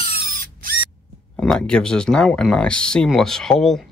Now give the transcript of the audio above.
And that gives us now a nice seamless hole.